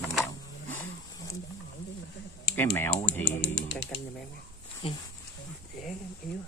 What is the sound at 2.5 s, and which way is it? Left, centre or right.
Speech, centre.